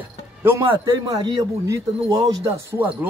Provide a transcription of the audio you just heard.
Eu matei Maria Bonita no auge da sua glória.